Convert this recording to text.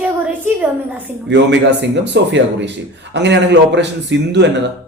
ഖുറേഷി, വ്യോമിക സിംഗ്. വ്യോമിക സിംഗും സോഫിയ ഖുറേഷിയും. അങ്ങനെയാണെങ്കിൽ ഓപ്പറേഷൻ സിന്ധു എന്നതാ?